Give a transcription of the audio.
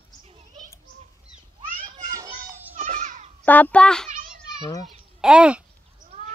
Papa. Eh.